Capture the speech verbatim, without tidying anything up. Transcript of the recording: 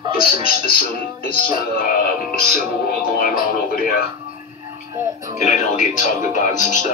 It's some, it's some, it's a um, civil war going on over there, and they don't get talked about and some stuff.